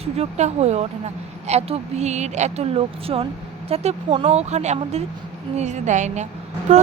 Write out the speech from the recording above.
সুযোগটা হয়ে ওঠে না। এত ভিড়, এত লোকজন, যাতে ফোনও ওখানে আমাদের নিতে দেয় না।